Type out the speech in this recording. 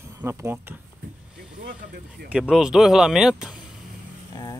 Na ponta. Quebrou a cabeça do peão. Quebrou os dois rolamentos. É.